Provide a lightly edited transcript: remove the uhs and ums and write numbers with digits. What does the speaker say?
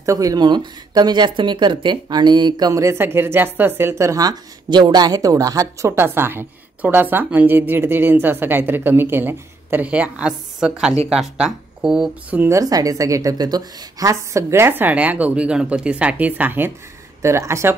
होईल म्हणून कमी जास्त मी करते. आणि कमरेचा घेर जास्त असेल तर हा जेवढा आहे तेवढा, हा छोटासा आहे थोडासा, म्हणजे 1.5-1.5 इंच असं काहीतरी कमी केलं आहे. तर हे असं खाली काष्टा खूप सुंदर साडीचा गेटअप येतो. ह्या सगळ्या साड्या गौरी गणपतीसाठीच आहेत. तर अशा.